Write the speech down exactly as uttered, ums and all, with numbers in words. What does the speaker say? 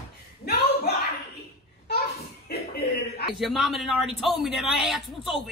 Nobody. Your mama done already told me that her ass was over.